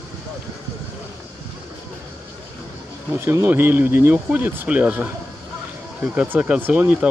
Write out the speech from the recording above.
В общем, многие люди не уходят с пляжа. И в конце концов они там.